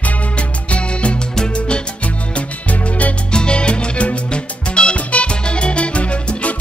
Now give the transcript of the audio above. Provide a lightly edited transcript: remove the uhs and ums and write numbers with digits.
(no speech)